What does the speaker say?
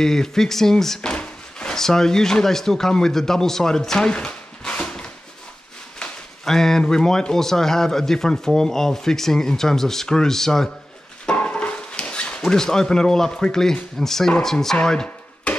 Fixings. So usually they still come with the double-sided tape, and we might also have a different form of fixing in terms of screws. So we'll just open it all up quickly and see what's inside.